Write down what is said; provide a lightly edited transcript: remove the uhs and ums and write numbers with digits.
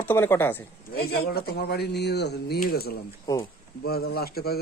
বর্তমানে কটা আছে? এই ছাগলটা তোমার বাড়ি নিয়ে গেছিলাম। লাস্টে।